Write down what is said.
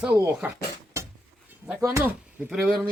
Солоха. Так воно, ти переверни.